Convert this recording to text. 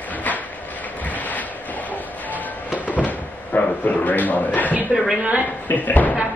Probably put a ring on it. You put a ring on it? Yeah. Okay.